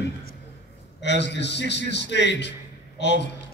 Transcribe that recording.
As the 16th state of